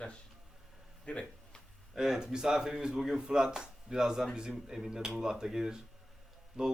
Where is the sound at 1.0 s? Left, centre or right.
Centre.